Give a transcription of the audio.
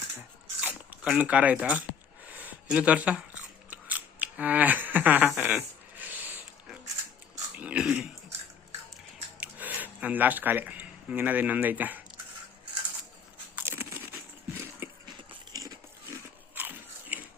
ಕಣ್ಣು ಖಾರ ಆಯ್ತಾ? ಇನ್ನು ತೋರ್ಸ. ನನ್ನ ಲಾಸ್ಟ್ ಖಾಲಿ. ಏನಾದ್ರು ಇನ್ನೊಂದೈತೆ.